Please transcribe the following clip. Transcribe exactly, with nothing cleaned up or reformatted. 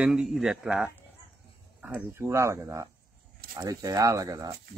ఇది ఎట్లా, అది చూడాలి కదా, అది చేయాలి కదా.